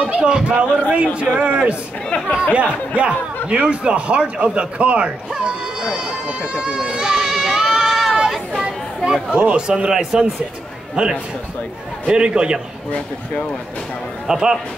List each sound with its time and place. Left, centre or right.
0.0 s a man's voice: right
5.3 s a sound: centre
8.3 s chatter: centre
9.3 s a man's voice: right
14.2 s speech: centre